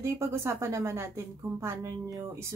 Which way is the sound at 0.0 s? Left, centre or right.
Right.